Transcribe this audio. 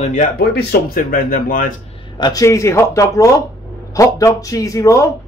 Them yet, but it'd be something round them lines. A cheesy hot dog roll, hot dog cheesy roll.